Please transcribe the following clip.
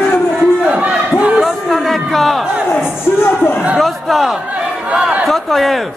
Prosta ręka! Aleks, 3 lata! Prosta! Co to jest?